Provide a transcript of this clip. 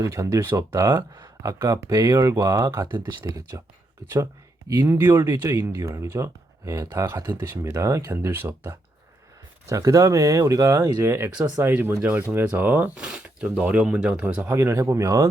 견딜 수 없다. 아까 bear과 같은 뜻이 되겠죠. 그쵸? endure도 있죠. endure. 그죠? 예, 다 같은 뜻입니다. 견딜 수 없다. 자, 그 다음에 우리가 이제 exercise 문장을 통해서 좀 더 어려운 문장을 통해서 확인을 해보면.